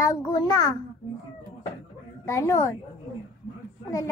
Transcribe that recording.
Laguna. Ganon.